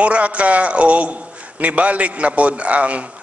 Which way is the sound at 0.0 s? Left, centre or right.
Right.